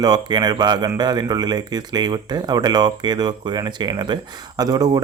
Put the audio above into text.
Lock ചെയ്യണ ഒരു ഭാഗമുണ്ട്. അതിന്റെ ഉള്ളിലേക്ക് സ്ലീവ് ഇട്ട് അവിടെ ലോക്ക് ചെയ്ത് വെക്കുകയാണ് ചെയ്യുന്നത്. അതോടുകൂടെ.